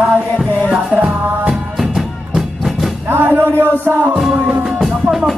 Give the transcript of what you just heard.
Nadie queda atrás. La gloriosa hoy. La palma.